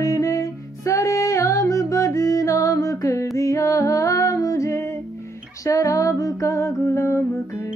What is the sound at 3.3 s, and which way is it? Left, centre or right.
Humming, left.